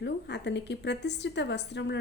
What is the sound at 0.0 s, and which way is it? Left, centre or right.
Speech, left.